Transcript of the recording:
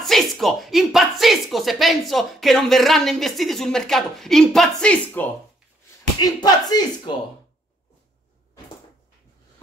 Impazzisco, impazzisco se penso che non verranno investiti sul mercato. Impazzisco! Impazzisco!